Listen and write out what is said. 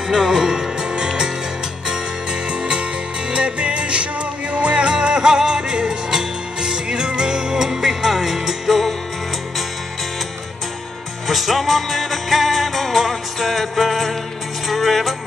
No. Let me show you where her heart is. See the room behind the door, where someone lit a candle once that burns forever.